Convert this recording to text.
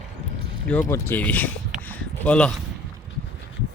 જો પહોંચી બોલો.